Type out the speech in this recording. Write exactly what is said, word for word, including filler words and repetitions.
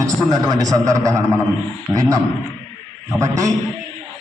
మెచ్చుకున్నటువంటి సందర్భాన్ని మనం విన్నాం. కాబట్టి.